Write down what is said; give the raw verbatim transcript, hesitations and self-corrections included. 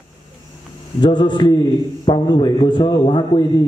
ज जसले पाउनु भएको छ उहाँको यदि।